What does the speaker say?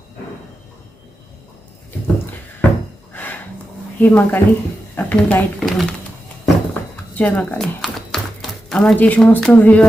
হে মা কালী, আপনি গাইড করুন। জয় মা কালী। আমার যে সমস্ত ভিউয়ার।